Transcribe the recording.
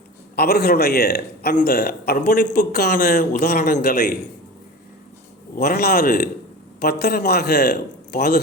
அவர்களுடைய அந்த அர்ப்பணிப்புக்கான உதாரணங்களை வரலாறு பத்திரமாக.